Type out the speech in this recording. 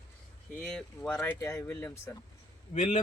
ही variety आहे Williamson.